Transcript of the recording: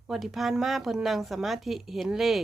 งวดที่ผ่านมาเพิ่นนั่งสมาธิเห็นเลข